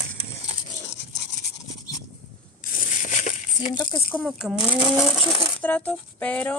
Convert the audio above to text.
Siento que es como que mucho sustrato, pero